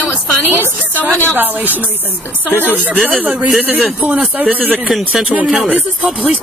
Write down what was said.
What's funny is someone else violation reason. This is a consensual encounter. This is called police.